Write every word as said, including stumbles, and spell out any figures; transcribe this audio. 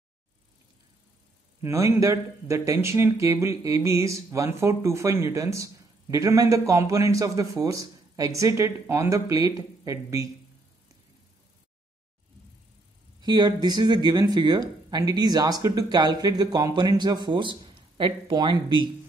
Knowing that the tension in cable A B is one four two five newtons, determine the components of the force exerted on the plate at B. Here this is the given figure and it is asked to calculate the components of force at point B.